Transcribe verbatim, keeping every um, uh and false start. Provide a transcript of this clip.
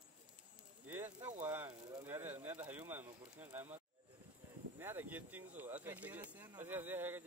Yes, sawa. Nada nada hayuma ma kursin qama. Nada getting so. Asa asa.